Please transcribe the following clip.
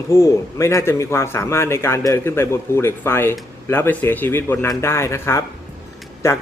พู่ไม่น่าจะมีความสามารถในการเดินขึ้นไปบนภูเหล็กไฟ แล้วไปเสียชีวิตบนนั้นได้นะครับ จาก